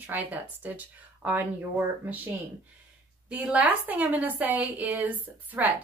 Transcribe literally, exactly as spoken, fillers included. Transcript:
Tried that stitch on your machine. The last thing I'm gonna say is thread.